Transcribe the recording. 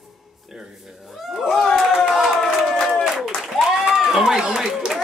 There it is. Oh wait, oh wait.